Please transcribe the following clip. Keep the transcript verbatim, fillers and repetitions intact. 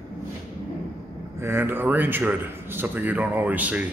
And a range hood, something you don't always see.